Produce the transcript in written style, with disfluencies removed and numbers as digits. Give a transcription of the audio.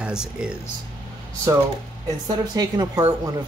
As is. So instead of taking apart one of